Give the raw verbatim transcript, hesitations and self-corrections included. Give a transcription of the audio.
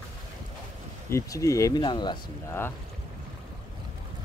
입질이 예민한 것 같습니다.